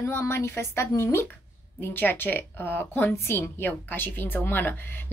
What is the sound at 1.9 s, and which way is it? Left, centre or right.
A woman's voice, left.